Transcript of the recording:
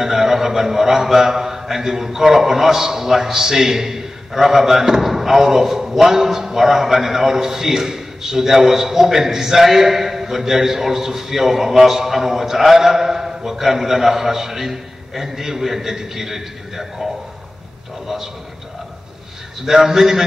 رَغَبًا وَرَهْبًا, and they will call upon us, Allah is saying, raghaban, out of want, wa rahban, and out of fear. So there was hope and desire, but there is also fear of Allah subhanahu wa ta'ala. وَكَانُوا لَنَا خَاشِعِينَ, and they were dedicated in their call to Allah subhanahu wa ta'ala. So there are many, many